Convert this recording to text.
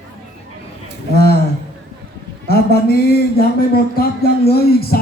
ครับวันนี้ยังไม่หมดครับยังเหลืออีก